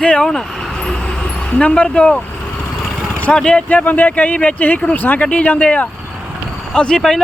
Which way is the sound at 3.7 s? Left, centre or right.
Left.